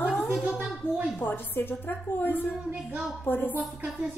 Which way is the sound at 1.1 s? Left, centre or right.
Left.